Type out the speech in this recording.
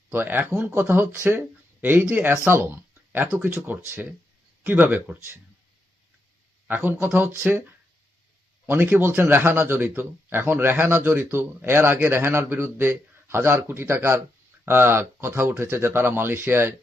তো এখন কথা হচ্ছে, এই যে এস আলম এত কিছু করছে, কিভাবে করছে? এখন কথা হচ্ছে, অনেকে বলছেন রেহানা জড়িত। এখন রেহানা জড়িত, এর আগে রেহানার বিরুদ্ধে হাজার কোটি টাকার কথা উঠেছে যে তারা মালয়েশিয়ায়।